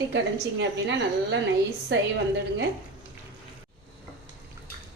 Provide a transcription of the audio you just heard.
கடைஞ்சிங்க அப்படின்னா நல்லா நைஸாகி வந்துடுங்க.